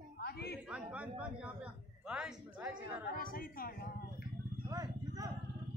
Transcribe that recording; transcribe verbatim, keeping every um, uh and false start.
पंच पंच पंच यहाँ पे। भाई भाई अरे सही था यार।